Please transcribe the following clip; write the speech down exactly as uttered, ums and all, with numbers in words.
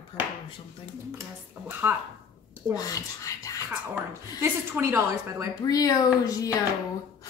Purple or something. Yes, hot orange. Hot, hot, hot orange. This is twenty dollars, by the way. Briogeo.